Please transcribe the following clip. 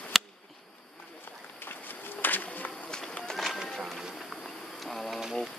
Ala mo.